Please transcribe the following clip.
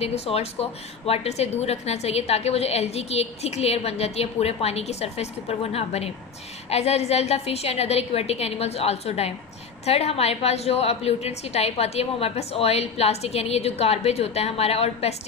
के सॉल्ट्स को वाटर से दूर रखना चाहिए ताकि वो जो एल्जी की एक थिक लेयर बन जाती है पूरे पानी की सरफेस के ऊपर, वो ना बने। As a result the fish and other aquatic animals also die. Third हमारे पास जो पोल्यूटेंट्स की टाइप आती है वो हमारे पास ऑयल, प्लास्टिक यानी ये जो गार्बेज होता है हमारा, और।